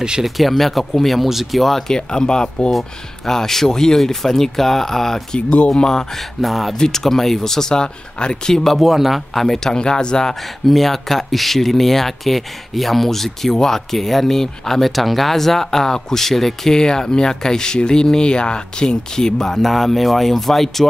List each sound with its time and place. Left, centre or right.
0.2 s speech: centre
2.0 s speech: left
3.3 s speech: centre
6.4 s speech: centre
6.8 s speech: centre
7.8 s speech: left
8.7 s speech: centre
9.3 s speech: centre
9.6 s speech: left
10.7 s speech: centre
14.9 s speech: centre
16.7 s speech: left
19.6 s speech: centre